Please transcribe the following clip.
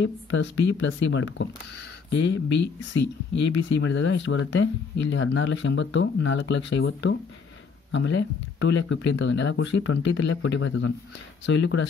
Plus B plus C ಮಾಡಬೇಕು. A B C, A B C ಮಾಡಿದಾಗ ಎಷ್ಟು ಬರುತ್ತೆ? ಇಲ್ಲಿ 16,80,000, 4,50,000, ಆಮೇಲೆ 2,15,000 ಎಲ್ಲ ಕೂಡಿಸಿ 23,45,000. ಸೊ ಇಲ್ಲಿ ಕೂಡ.